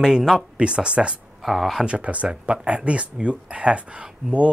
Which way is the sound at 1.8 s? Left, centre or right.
Right.